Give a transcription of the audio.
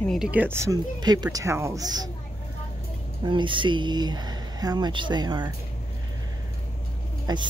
I need to get some paper towels. Let me see how much they are. I